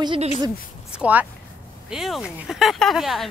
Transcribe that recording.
We should do some squat. Ew. Yeah.